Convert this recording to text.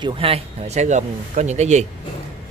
Triệu 2 sẽ gồm có những cái gì?